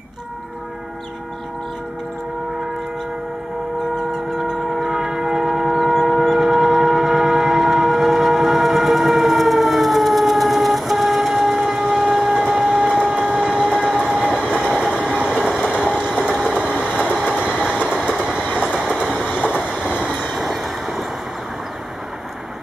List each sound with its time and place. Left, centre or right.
3.9 s train: centre
16.0 s a sound: centre
16.5 s vehicle: centre
18.0 s train: centre
20.3 s vehicle: centre